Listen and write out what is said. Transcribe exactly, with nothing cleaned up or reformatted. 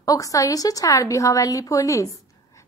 اکسایش چربی ها و لیپولیز.